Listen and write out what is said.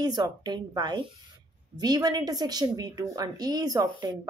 Is obtained by V1 intersection V2 and E is obtained